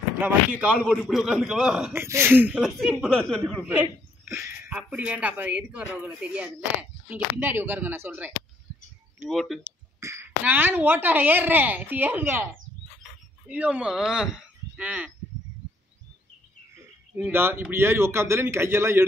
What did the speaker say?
நான் வண்டியை கால் போட்டு இப்படி உட்காந்துக்கவா? சிம்பிளா சொல்லி கொடுப்பேன். அப்படி வேண்டாம், அப்ப எதுக்கு வர்றவங்களை தெரியாதுல்ல. நீங்க பின்னாடி உட்காருங்க, நான் சொல்றேன். நீ ஓட்டு. நானும் ஓட்ட ஏறுறேன், ஏறுங்க. ஐயோம்மா. இந்தா இப்படி ஏறி உட்காந்தாலே நீ கையெல்லாம்.